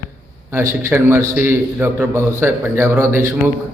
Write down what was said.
शिक्षण महर्षी डॉक्टर भाऊसाहेब पंजाबराव देशमुख.